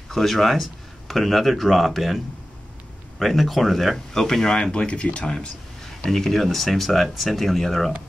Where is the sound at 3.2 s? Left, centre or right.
Centre.